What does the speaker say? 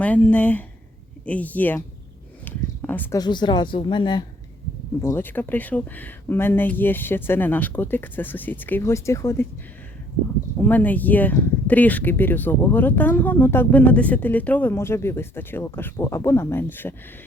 Мене є, скажу зразу, в мене булочка прийшов. У мене є ще, це не наш котик, це сусідський в гості ходить. У мене є трішки бірюзового ротангу, ну так би на 10-літрове, може б і вистачило кашпо, або на менше.